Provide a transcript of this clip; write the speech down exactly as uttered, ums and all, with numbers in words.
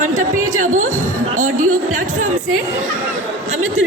গানটা পেয়ে যাব অডিও প্ল্যাটফর্মসে। আমি।